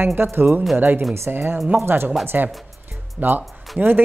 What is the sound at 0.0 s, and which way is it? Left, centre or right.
A woman's voice, right.